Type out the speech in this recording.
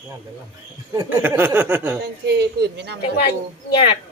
งานไปแล้ว ตั้งเทพื้นไว้นำ จังว่ายาก